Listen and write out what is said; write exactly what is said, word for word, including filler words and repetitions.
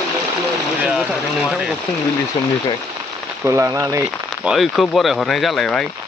नोंथांमोनखौ फुंबिलि समनिफ्राय खौ लानानै बयखौबो बरायहरनाय जालायबाय।